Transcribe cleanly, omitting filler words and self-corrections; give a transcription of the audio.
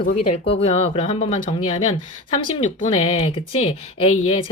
제곱이 될 거고요. 그럼 한 번만 정리하면 36분의, 그치? A의